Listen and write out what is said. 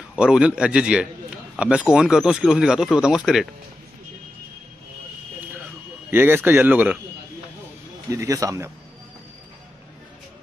और original HJG है। अब मैं इसको ऑन करता हूँ, इसकी रोशनी दिखाता हूँ, फिर बताऊँगा इसका रेट। ये है इसका येलो कलर, ये देखिए सामने आप।